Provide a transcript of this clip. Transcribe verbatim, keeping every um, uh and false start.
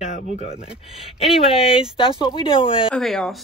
Yeah, we'll go in there. Anyways, that's what we doing. Okay, y'all.